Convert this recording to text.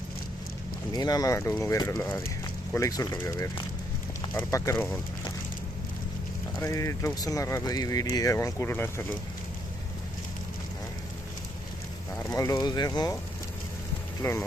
నేను అన్నట్టు వేరే అది కొలీగ్స్ ఉంటారు కదా వేరే, వారు పక్క రూమ్ ఉంటారు. అరే ఇట్లా వస్తున్నారా ఈ వీడియో ఏమనుకుంటున్నారు అసలు? నార్మల్ రోజు ఏమో ఇట్లా ఉన్నాం.